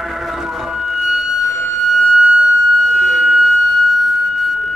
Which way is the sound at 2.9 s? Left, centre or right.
Centre.